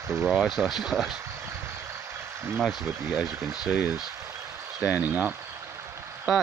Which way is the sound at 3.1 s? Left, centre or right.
Centre.